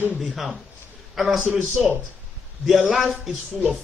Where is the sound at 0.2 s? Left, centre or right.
Centre.